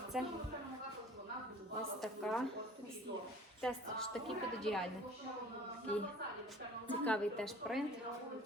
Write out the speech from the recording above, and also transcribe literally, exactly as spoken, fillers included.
Це ось така. Теж такі підодіяльник. Такий цікавий теж принт.